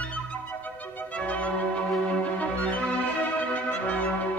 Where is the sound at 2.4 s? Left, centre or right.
Left.